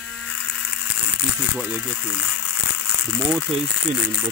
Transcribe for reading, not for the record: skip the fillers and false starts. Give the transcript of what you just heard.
And this is what you're getting. The motor is spinning, but